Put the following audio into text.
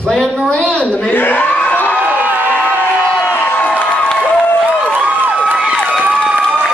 Clan Moran, the man.